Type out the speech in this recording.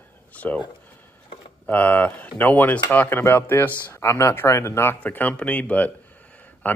So no one is talking about this. I'm not trying to knock the company, but I